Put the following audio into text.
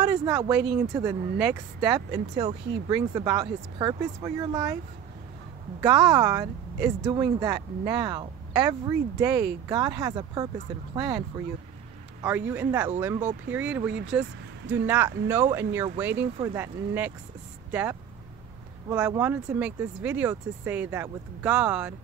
God is not waiting until the next step until he brings about his purpose for your life. God is doing that now. Every day, God has a purpose and plan for you. Are you in that limbo period where you just do not know and you're waiting for that next step? Well, I wanted to make this video to say that with God,